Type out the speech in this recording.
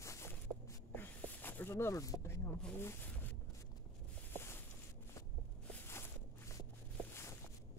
There's another damn hole.